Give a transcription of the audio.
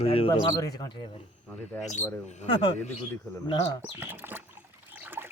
একবার মাপের হয়েছে কাঁঠি এবারে। কাঁঠিটা একবারে মানে এদিক ওদিক হলো না। না।